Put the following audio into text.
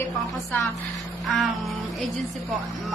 Po ako sa agency po.